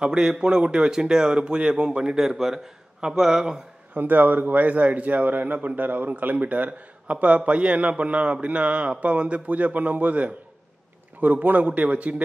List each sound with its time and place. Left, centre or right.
0.0 s speech: centre
2.1 s speech: centre
3.9 s a man's voice: right